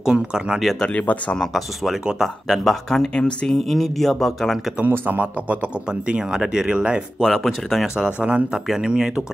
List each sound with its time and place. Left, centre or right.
0.0 s speech: centre
0.9 s speech: left
1.4 s speech: centre
3.7 s speech: centre
4.8 s speech: right
6.0 s speech: centre
7.2 s speech: centre
7.8 s speech: centre